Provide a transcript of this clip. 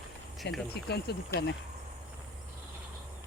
त्यांचं चिकनचं दुकान आहे.